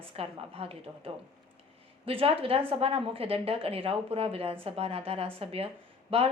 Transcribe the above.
નમસ્કારમાં ભાગ લીધો હતો. ગુજરાત વિધાનસભાના મુખ્ય દંડક અને રાવપુરા વિધાનસભાના ધારાસભ્ય બાલ.